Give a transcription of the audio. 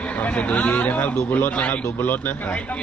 เอาดูดีนะครับ ดูบนรถนะครับ ดูบนรถนะ